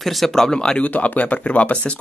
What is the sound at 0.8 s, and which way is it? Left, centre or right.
Speech, left.